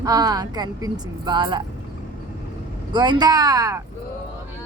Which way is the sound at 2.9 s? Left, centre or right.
Centre.